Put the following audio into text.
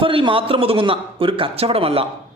ഓഫറിൽ മാത്രം ഒതുങ്ങുന്ന ഒരു കച്ചവടമല്ല.